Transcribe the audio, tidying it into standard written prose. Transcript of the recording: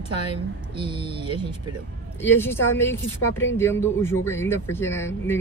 Time e a gente perdeu. E a gente tava meio que, tipo, aprendendo o jogo ainda, porque, né, nenhum